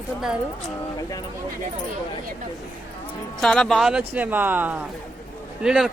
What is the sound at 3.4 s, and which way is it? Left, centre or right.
Speech, centre.